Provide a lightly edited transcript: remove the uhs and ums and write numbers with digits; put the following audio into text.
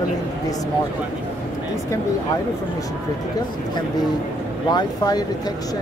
This market. This can be either for mission critical, it can be wildfire detection.